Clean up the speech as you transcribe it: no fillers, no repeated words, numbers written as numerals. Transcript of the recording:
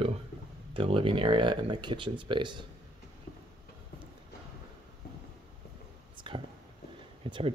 The living area and the kitchen space. It's hard.